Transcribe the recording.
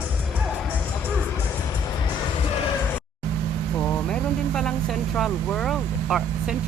Oh, meron din palang Central World or